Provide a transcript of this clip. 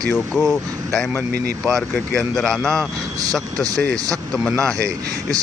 को diamond mini park के अंदर आना सख्त से सख्त मना है। इस।